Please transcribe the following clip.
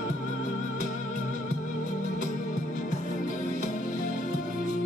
(no speech)